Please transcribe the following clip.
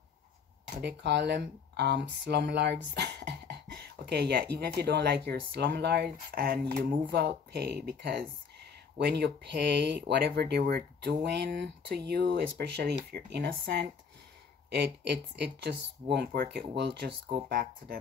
What they call them? Slumlords. Okay, yeah, even if you don't like your slumlords and you move out, pay, because when you pay, whatever they were doing to you, especially if you're innocent, it just won't work. It will just go back to them.